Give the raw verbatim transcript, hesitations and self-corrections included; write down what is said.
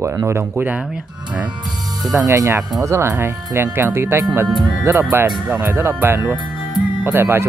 Gọi là nồi đồng cối đá nhé. Đấy. Chúng ta nghe nhạc nó rất là hay, leng keng tí tách mà rất là bền, dòng này rất là bền luôn. Có thể vài chục.